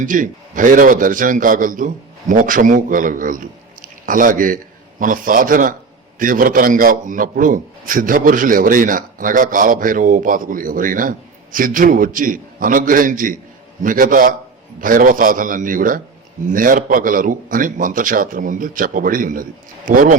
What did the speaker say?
భైరవ దర్శనం కాగలదు, మోక్షము కలగలదు. అలాగే మన సాధన తీవ్రతరంగా ఉన్నప్పుడు సిద్ధపురుషులు ఎవరైనా, అనగా కాలభైరవోపాసకులు ఎవరైనా సిద్ధులు వచ్చి అనుగ్రహించి మిగతా భైరవ సాధనలన్నీ కూడా నేర్పగలరు అని మంత్రశాస్త్రముందు చెప్పబడి ఉన్నది. పూర్వం.